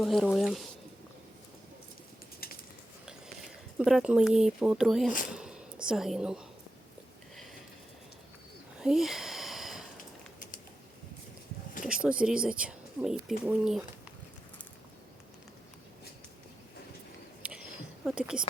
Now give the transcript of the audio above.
Героя. Брат моєї подруги загинув. І прийшлось зрізати мої півонії. Отакі.